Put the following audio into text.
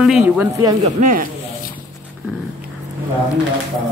ลี่อยู่บนเตียงกับแม่